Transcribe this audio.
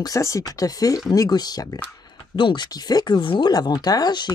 Donc ça, c'est tout à fait négociable. Donc, ce qui fait que vous, l'avantage, c'est